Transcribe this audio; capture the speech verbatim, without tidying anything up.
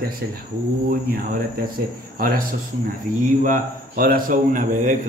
Te hace las uñas, ahora te hace, ahora sos una diva, ahora sos una vedette.